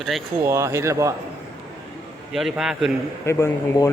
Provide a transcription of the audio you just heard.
ได้ครูอ๋อเห็นแล้วบ่ เดี๋ยวสิพาขึ้นไปเบิ่งข้างบน